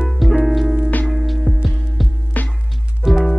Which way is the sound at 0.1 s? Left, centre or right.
Centre.